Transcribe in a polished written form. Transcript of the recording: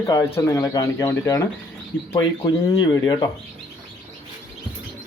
കാഴ്ച നിങ്ങളെ കാണിക്കാൻ വേണ്ടിയിട്ടാണ് ഇപ്പോൾ ഈ കുഞ്ഞു വീഡിയോ കേട്ടോ.